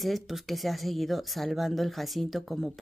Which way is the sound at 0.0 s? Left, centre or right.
Centre.